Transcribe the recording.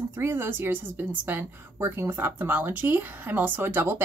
3 of those years has been spent working with ophthalmology. I'm also a double